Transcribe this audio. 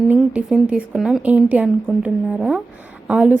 Morning tiffin తీసుకున్నాం. ఏంటి అనుకుంటున్నారా? ఆలు.